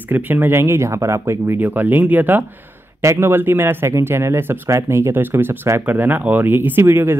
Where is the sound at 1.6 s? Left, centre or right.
Right.